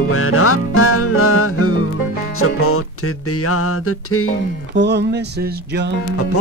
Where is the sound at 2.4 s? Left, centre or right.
Left.